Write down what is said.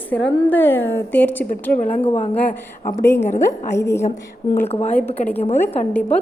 சிறந்த தேர்ச்சி பெற்று விளங்குவாங்க அப்படிங்கிறது ஐதீகம். உங்களுக்கு வாய்ப்பு கிடைக்கும் போது கண்டிப்பாக.